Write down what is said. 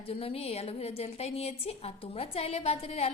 জন্য আমি এই অ্যালোভেরা জেলটাই নিয়েছি। আর তোমরা চাইলে বাজারের।